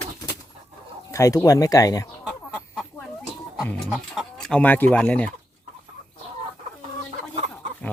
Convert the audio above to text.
ไข่ทุกวันไม่ไก่เนี่ย กวนสิ เอามากี่วันแล้วเนี่ย วันนี้วันที่สอง